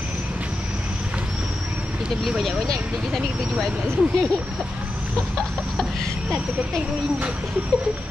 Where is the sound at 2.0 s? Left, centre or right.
Centre.